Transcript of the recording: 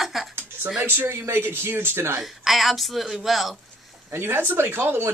So make sure you make it huge tonight. I absolutely will. And you had somebody call that wanted